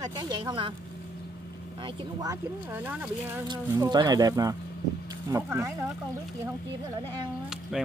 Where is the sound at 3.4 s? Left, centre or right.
Centre.